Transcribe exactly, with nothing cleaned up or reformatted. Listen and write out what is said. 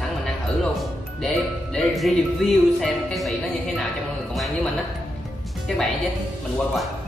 Sẵn mình ăn thử luôn để để review xem cái vị nó như thế nào cho mọi người cùng ăn với mình á các bạn chứ mình quên rồi.